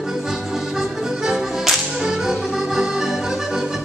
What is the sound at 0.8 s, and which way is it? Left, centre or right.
Whip, centre.